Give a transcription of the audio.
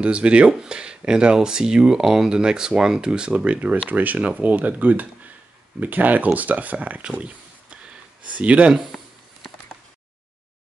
This video, and I'll see you on the next one to celebrate the restoration of all that good mechanical stuff, actually. See you then.